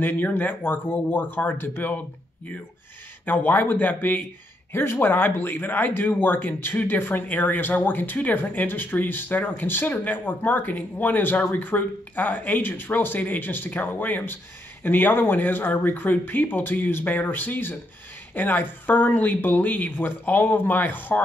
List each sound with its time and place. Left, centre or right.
0.0 s speech: left
3.3 s speech: left